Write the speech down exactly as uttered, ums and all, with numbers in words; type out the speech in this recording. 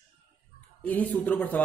इन्हीं सूत्रों पर सवाल।